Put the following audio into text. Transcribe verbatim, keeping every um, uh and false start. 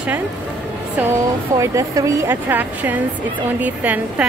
So for the three attractions, it's only ten.